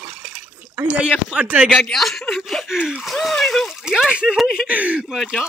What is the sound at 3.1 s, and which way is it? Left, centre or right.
Speech, centre.